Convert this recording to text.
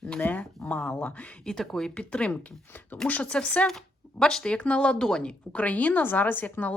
не мала. І такої підтримки. Тому що це все, бачите, як на ладоні. Україна зараз як на